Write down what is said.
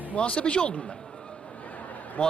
Muhasebeci oldum ben.